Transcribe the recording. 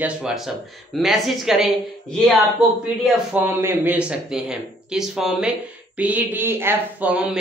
Just WhatsApp message करें, ये आपको PDF form में मिल सकते हैं। किस फॉर्म में? PDF form में।